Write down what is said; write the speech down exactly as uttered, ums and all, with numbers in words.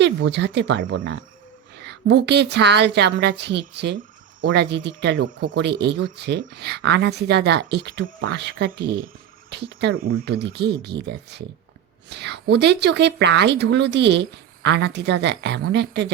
বোঝাতে পারবো না। বুকে ছাল চামড়া ছিঁড়ছে। ওরা যেদিকটা লক্ষ্য করে এগোচ্ছে, আনাতি দাদা একটু পাশ কাটিয়ে ঠিক তার উল্টো দিকে এগিয়ে যাচ্ছে। ওদের চোখে প্রায় ধুলো দিয়ে আনাতি দাদা এমন একটা।